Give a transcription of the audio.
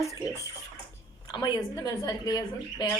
Giyiyorsun. Ama yazın değil mi? Özellikle yazın beyaz.